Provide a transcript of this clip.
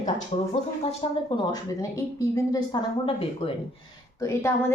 কাজ করবো। প্রথম কাজটা আমাদের কোনো অসুবিধা নেই, এই পি বিন্দুর স্থানাঙ্কটা বের করে নিই। তো এটা আমাদের।